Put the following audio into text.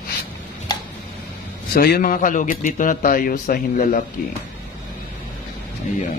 So yun mga kalugit, dito na tayo sa Hinlalaki. Ayan.